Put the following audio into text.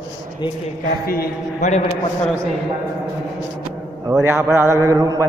देखिए काफ़ी बड़े बड़े पत्थरों से। और यहाँ पर अलग अलग रूम।